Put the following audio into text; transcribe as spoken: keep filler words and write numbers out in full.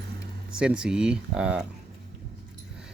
เส้นสีอ่า